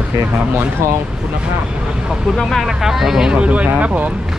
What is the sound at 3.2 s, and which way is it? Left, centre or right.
Speech, right.